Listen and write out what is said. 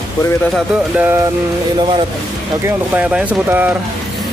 Puri Beta 1 dan Indomaret. Oke, untuk tanya-tanya seputar